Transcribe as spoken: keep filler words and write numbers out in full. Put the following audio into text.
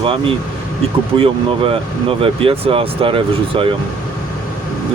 I kupują nowe, nowe piece, a stare wyrzucają.